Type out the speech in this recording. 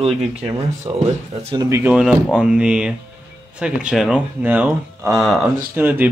Really good camera, solid. That's going to be going up on the second channel now. I'm just going to do